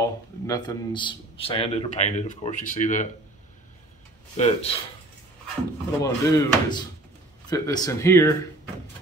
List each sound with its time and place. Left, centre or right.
0.0 s speech: centre
4.4 s speech: centre
5.9 s speech: centre